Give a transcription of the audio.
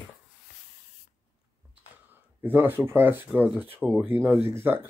It's not a surprise to God at all. He knows exactly.